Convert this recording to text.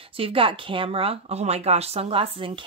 So you've got camera. Oh my gosh, sunglasses and